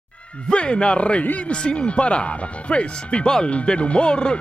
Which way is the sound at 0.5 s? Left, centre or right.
Left.